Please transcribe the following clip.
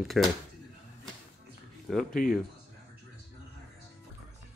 Okay. It's up to you.